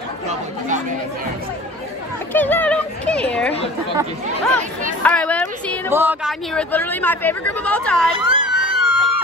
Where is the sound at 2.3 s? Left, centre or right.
Centre.